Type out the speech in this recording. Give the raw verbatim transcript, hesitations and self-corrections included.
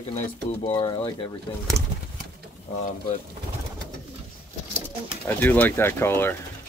A nice blue bar. I like everything. Um, but I do like that color.